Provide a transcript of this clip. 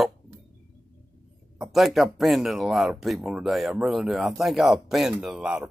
I think I offended a lot of people today. I really do. I think I offended a lot of